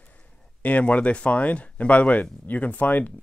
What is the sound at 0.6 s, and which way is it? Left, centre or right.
Speech, left.